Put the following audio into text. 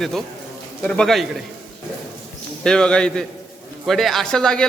देतो. तर बघा इकडे, हे बघा इथे, पण हे अशा जागेला.